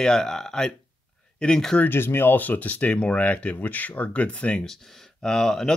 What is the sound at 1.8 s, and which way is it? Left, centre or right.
Speech, left.